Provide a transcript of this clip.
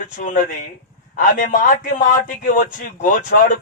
ఉన్నది. ఆమె మాటి మాటికి వచ్చి గోచాడు.